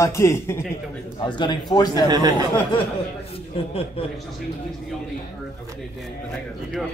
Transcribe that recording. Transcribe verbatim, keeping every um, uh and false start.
Lucky. I was gonna enforce that rule.